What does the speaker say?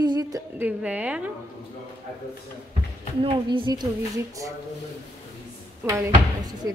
Visite des verres. Nous, on visite, on visite. Bon, allez, c'est.